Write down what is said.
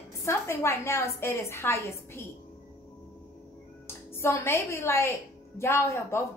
Something right now is at its highest peak. So maybe like y'all have both